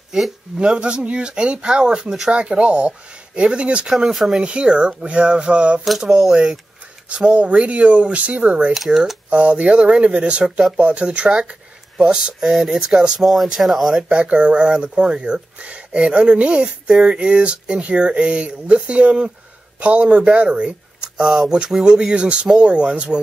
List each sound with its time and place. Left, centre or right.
0.6 s speech: right
2.3 s speech: right
3.9 s speech: centre
4.3 s speech: right
5.9 s speech: centre
6.3 s speech: right
8.7 s speech: centre
9.3 s speech: right
13.2 s speech: centre
14.0 s speech: right
16.9 s speech: centre
21.2 s speech: centre
22.1 s speech: right